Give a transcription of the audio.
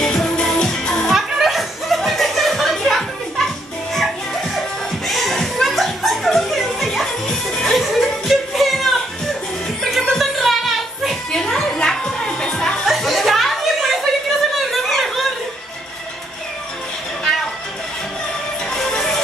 Ah, cabrón. ¿Qué pedo? ¿Por qué están tan raras? Tiene la de blanco para empezar. Ya, por eso yo quiero hacer la de blanco mejor.